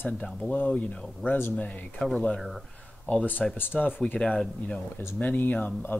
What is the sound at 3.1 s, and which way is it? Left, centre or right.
Speech, left.